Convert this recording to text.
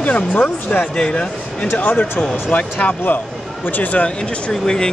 We're going to merge that data into other tools like Tableau, which is an industry-leading